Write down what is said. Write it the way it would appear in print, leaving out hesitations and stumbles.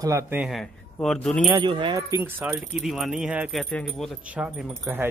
खिलाते हैं। और दुनिया जो है पिंक साल्ट की दीवानी है, कहते हैं कि बहुत अच्छा नमक है।